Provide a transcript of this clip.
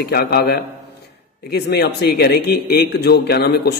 क्या कहा गया, देखिए इसमें आपसे ये कह रहे हैं कि एक जो क्या नाम है क्वेश्चन।